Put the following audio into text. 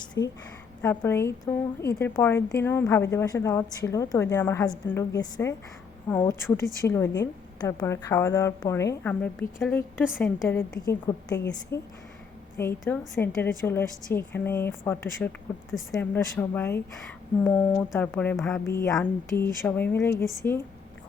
তারপরে এই তো ঈদের পরের দিনও ভাবিদের বাসায় দাওয়াত ছিল, তো ওই দিন আমার হাজব্যান্ডও গেছে, ও ছুটি ছিল ওই দিন। তারপরে খাওয়া দাওয়ার পরে আমরা বিকালে একটু সেন্টারের দিকে ঘুরতে গেছি। এই তো সেন্টারে চলে আসছি, এখানে ফটোশ্যুট করতেছে আমরা সবাই, মো তারপরে ভাবি, আন্টি সবাই মিলে গেছি।